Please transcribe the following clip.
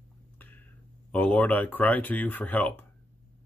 O Lord, I cry to you for help.